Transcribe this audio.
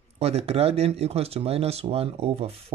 Or the gradient equals to minus 1 over 4.